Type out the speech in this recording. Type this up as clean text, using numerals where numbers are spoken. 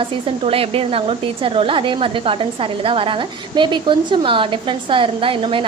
Season 2ல எப்படி இருந்தாங்களோ teacher ரோலில் அதே மாதிரி காட்டன் சாரியில் தான் வராங்க. மேபி கொஞ்சம் டிஃப்ரென்ஸாக இருந்தால் இன்னுமே.